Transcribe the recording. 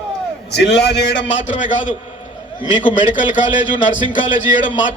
జిల్లా చేయడం మాత్రమే కాదు, మీకు medical college, nursing college చేయడం మాత్రమే.